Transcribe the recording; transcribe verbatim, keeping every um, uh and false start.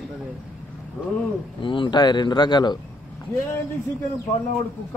ఉంటాయి రెండు రకాలు. ఏంటి చికెన్ పన్నవాడు కుక్క.